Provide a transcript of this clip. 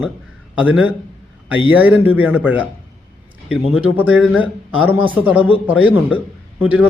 അതിന് 5000 രൂപയാണ് പിഴ. ഈ 337-ന് 6 മാസത്തെ തടവ് പറയുന്നുണ്ട്. 120.